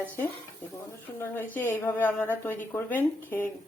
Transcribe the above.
আছে, দেখুন কত সুন্দর হয়েছে। এইভাবে আপনারা তৈরি করবেন, খেয়ে।